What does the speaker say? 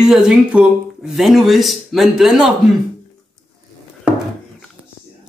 Lige at tænke på, hvad nu hvis man blander dem?